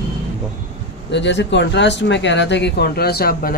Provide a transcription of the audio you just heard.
तो जैसे कॉन्ट्रास्ट मैं कह रहा था कि कॉन्ट्रास्ट आप बना।